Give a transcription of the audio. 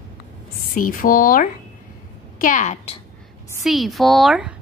C for cat. C for